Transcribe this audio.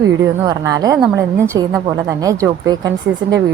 Video എന്ന് പറഞ്ഞാൽ നമ്മൾ എന്നും ചെയ്യുന്ന പോലെ തന്നെ ജോബ് വേക്കൻസീസിന്റെ.